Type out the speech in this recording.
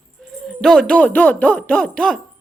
Do, do, do, do, do, do.